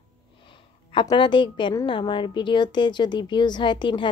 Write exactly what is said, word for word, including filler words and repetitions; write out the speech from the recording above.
আপনারা দেখবেন আমার ভিডিওতে যদি ভিউজ হয় তিন হাজার।